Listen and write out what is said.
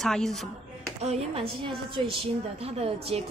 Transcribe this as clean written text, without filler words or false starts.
差异是什么？岩板现在是最新的，它的结构。